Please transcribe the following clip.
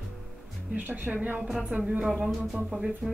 Jeszcze jak się miało pracę biurową, no to powiedzmy